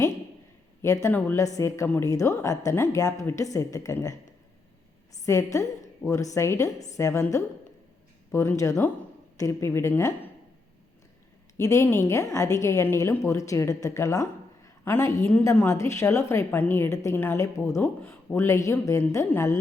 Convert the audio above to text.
எத்தனை உள்ளே சேர்க்க முடியுதோ அத்தனை கேப் விட்டு சேர்த்துக்கங்க. சேர்த்து ஒரு சைடு செவந்து பொரிஞ்சதும் திருப்பி விடுங்க. இதே நீங்கள் அதிக எண்ணெயிலும் பொரித்து எடுத்துக்கலாம். ஆனால் இந்த மாதிரி ஷலோ ஃப்ரை பண்ணி எடுத்திங்கனாலே போதும், உள்ளேயும் வெந்து நல்லா.